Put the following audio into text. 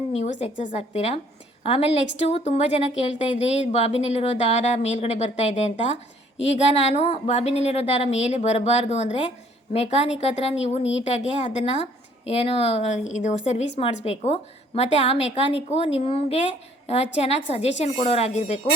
ನೀವು ಸಕ್ಸಸ್ ಆಗ್ತೀರಾ. ಆಮೇಲೆ ನೆಕ್ಸ್ಟು ತುಂಬ ಜನ ಕೇಳ್ತಾಯಿದ್ರಿ ಬಾಬಿನಲ್ಲಿರೋ ದಾರ ಮೇಲ್ಗಡೆ ಬರ್ತಾಯಿದೆ ಅಂತ. ಈಗ ನಾನು ಬಾಬಿನಲ್ಲಿರೋ ದಾರ ಮೇಲೆ ಬರಬಾರ್ದು ಅಂದರೆ ಮೆಕ್ಯಾನಿಕ್ ಹತ್ರ ನೀವು ನೀಟಾಗಿ ಅದನ್ನು ಏನು ಇದು ಸರ್ವಿಸ್ ಮಾಡಿಸ್ಬೇಕು. ಮತ್ತು ಆ ಮೆಕ್ಯಾನಿಕ್ಕು ನಿಮಗೆ ಚೆನ್ನಾಗಿ ಸಜೆಷನ್ ಕೊಡೋರಾಗಿರಬೇಕು.